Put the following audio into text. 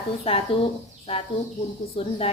ธุสาธุสาธุบุญกุศลใด